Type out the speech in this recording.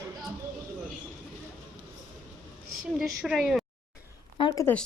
Şimdi şurayı arkadaşlar.